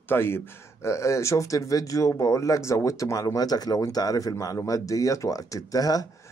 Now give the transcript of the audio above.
طيب، شفت الفيديو بقول لك زودت معلوماتك لو انت عارف المعلومات ديت واكدتها.